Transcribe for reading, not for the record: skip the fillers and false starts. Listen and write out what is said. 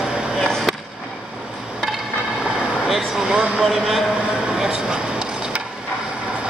Excellent work, buddy, man. Excellent.